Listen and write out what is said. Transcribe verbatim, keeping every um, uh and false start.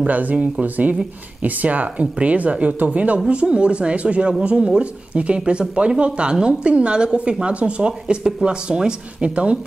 Brasil, inclusive. E se a empresa, eu tô vendo alguns rumores, né? Surgiram alguns rumores de que a empresa pode voltar. Não tem nada confirmado, são só especulações. Então,